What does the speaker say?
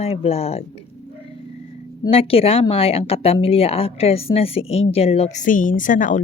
My vlog. Nakiramay ang kapamilya actress na si Angel Locsin sa.